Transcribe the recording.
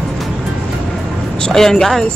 So, ayan guys.